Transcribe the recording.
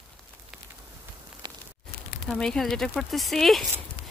আমি এখানে যেটা করতেছি,